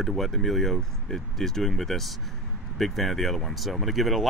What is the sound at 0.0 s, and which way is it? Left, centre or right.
Speech, centre.